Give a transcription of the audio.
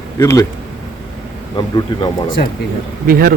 ಇರಲಿ, ನಮ್ಮ ಡ್ಯೂಟಿ ನಾವು ಮಾಡೋಣ. ಸರ್, ಬಿಹಾರ.